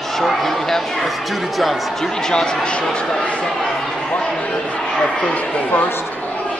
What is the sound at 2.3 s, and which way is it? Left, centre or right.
Speech, left.